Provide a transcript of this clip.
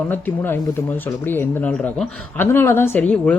9359 சொல்லக்கூடிய எந்த நாள் ரகம். அதனால தான் சரி.